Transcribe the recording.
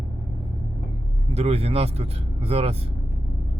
Друзі, нас тут зараз.